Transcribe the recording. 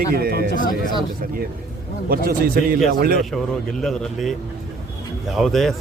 ಹೇಗಿದೆ ಆಗುತ್ತೆ ಸರ್? ವರ್ಚಸ್ಸು ಈ ಸರಿ ಇಲ್ಲ ಒಳ್ಳೆ ಸುರೇಶ್ ಅವರು ಗೆಲ್ಲೋದ್ರಲ್ಲಿ ಯಾವುದೇ.